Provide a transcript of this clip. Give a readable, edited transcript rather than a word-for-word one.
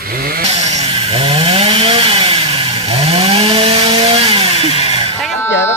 Về.